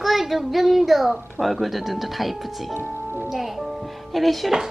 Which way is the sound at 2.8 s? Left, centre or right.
Right.